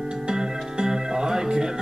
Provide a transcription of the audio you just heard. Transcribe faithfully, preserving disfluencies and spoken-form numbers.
I can't.